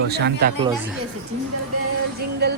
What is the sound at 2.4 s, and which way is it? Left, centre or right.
Speech, right.